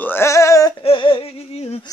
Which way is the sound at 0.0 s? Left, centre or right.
Left.